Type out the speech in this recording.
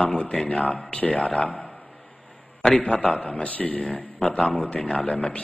မှုတင်ညာဖြစ်ရတာ။အဲ့ဒီဖတ်တာသာမရှိရင်မှတ်သားမှုတင်ညာလည်းမဖြစ်။